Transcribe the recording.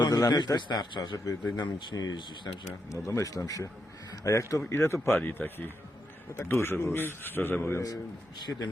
Modelami, też tak? Wystarcza, żeby dynamicznie jeździć, także. No domyślam się. A jak to, ile to pali taki No tak duży wóz, szczerze mówiąc? 7.